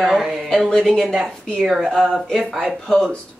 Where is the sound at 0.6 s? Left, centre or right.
Centre.